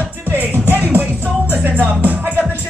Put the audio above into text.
Today. Anyway, so listen up. I got the shit.